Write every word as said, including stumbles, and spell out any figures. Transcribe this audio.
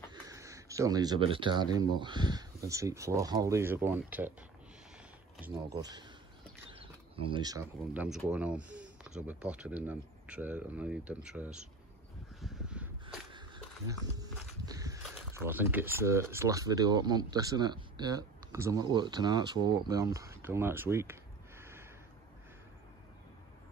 Still needs a bit of tidying, but you can see the floor. All these are going to tip. It's no good. Unrecyclable. Them's going home because I'll be potted in them trays and I need them trays. Yeah. So I think it's uh, it's last video of the month, this, isn't it? Yeah, because I'm at work tonight, so I won't be on till next week.